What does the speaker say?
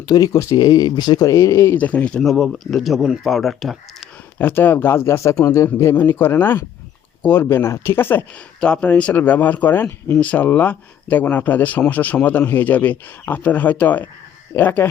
তৈরি করছি। এই বিশেষ করে এই এই দেখেন, এটা নবযৌবন পাউডারটা, এত গাছ গাছটা কোনোদিন বেমানি করে না, করবে না, ঠিক আছে? তো আপনারা ইনশাল্লাহ ব্যবহার করেন, ইনশাল্লাহ দেখবেন আপনাদের সমস্যার সমাধান হয়ে যাবে। আপনারা হয়তো এক।